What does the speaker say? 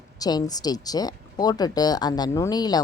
Chain stitch போட்டுட்டு அந்த நுனியில்.